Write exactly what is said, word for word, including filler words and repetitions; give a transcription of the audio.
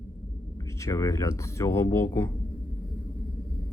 Ще вигляд з цього боку.